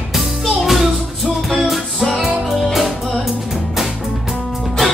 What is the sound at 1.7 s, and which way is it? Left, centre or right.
Music, centre.